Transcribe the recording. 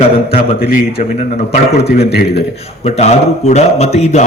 ಆದಂತಹ ಬದಲಿ ಜಮೀನನ್ನು ನಾವು ಪಡ್ಕೊಳ್ತೀವಿ ಅಂತ ಹೇಳಿದ್ದಾರೆ. ಬಟ್ ಆದ್ರೂ ಕೂಡ ಮತ್ತೆ ಇದು.